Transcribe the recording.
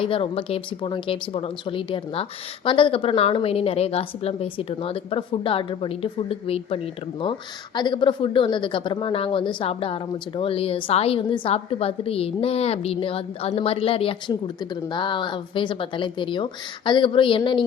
தான் ரொம்ப கேஎஃப்சி போனோம் கேஎஃப்சி போனோம்னு சொல்லிகிட்டே இருந்தா. வந்ததுக்கப்புறம் நானும் மைனி நிறைய காசிப்லாம் பேசிகிட்டு இருந்தோம். அதுக்கப்புறம் ஃபுட் ஆர்டர் பண்ணிவிட்டு ஃபுட்டுக்கு வெயிட் பண்ணிகிட்டு இருந்தோம். அதுக்கப்புறம் ஃபுட்டு வந்ததுக்கப்புறமா நாங்கள் வந்து சாப்பிட ஆரம்பிச்சிட்டோம். சாய் வந்து சாப்பிட்டு பார்த்துட்டு என்ன அப்படின்னு அந்த மாதிரிலாம் ரியாக்ஷன் கொடுத்துட்டு இருந்தா. ஃபேஸை பார்த்தாலே தெரியும். அதுக்கப்புறம் என்ன நீங்கள்.